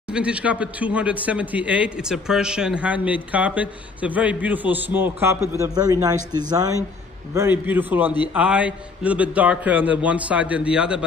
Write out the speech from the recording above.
Vintage carpet 278. It's a Persian handmade carpet. It's a very beautiful small carpet with a very nice design. Very beautiful on the eye. A little bit darker on the one side than the other, but